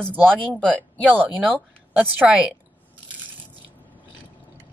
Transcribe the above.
Vlogging, but YOLO, you know? Let's try it.